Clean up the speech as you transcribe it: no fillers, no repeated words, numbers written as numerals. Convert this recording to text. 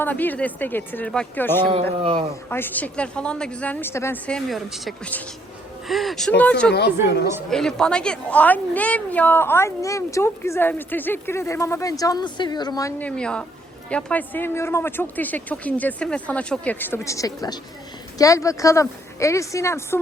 Bana bir deste getirir. Bak gör şimdi. Aa. Ay şu çiçekler falan da güzelmiş de ben sevmiyorum çiçek böcek. Şunlar çok Baksana ne yapıyor, güzelmiş. Elif bana gel. Annem ya, annem çok güzelmiş. Teşekkür ederim ama ben canlı seviyorum annem ya. Yapay sevmiyorum ama çok teşekkür, çok incesin ve sana çok yakıştı bu çiçekler. Gel bakalım. Elif Sinem su.